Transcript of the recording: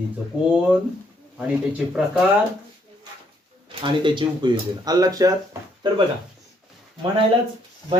कोन आणि त्याचे प्रकार आणि त्याचे उपयोजन. आलं लक्षात? तर बघा, म्हणायलाच.